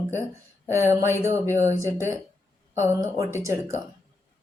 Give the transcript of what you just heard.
നമുക്ക് മൈദ ഉപയോഗിച്ചിട്ട് അതൊന്ന് ഒട്ടിച്ചെടുക്കാം.